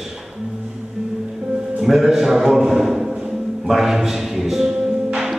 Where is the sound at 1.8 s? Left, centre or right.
Centre.